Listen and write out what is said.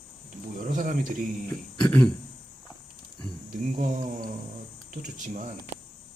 뭐 여러 사람이 들이는 것도 좋지만.